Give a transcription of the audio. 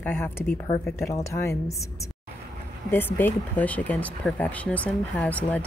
I have to be perfect at all times. This big push against perfectionism has led